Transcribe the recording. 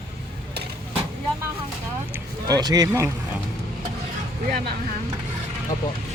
Kuya, maanghang ka? Oh, sige, mang. Kuya, maanghang. Opo.